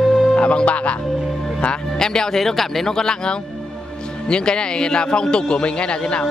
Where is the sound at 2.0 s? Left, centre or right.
Centre.